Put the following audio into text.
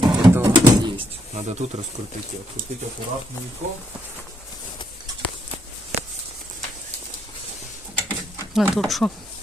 Это у нас есть. Надо тут раскрутить и открутить аккуратненько. А тут що?